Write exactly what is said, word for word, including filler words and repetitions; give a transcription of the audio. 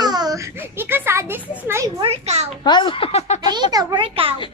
Because uh, this is my workout. I need a workout.